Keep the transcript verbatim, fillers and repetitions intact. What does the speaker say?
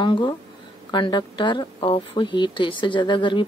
Conductor of heat, इससे ज्यादा गर्मी।